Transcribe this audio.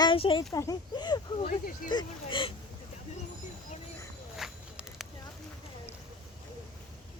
হ্যাঁ, সেইটাই।